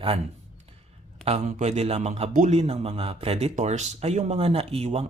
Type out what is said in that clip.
Ang pwede lamang habulin ng mga creditors ay yung mga naiwang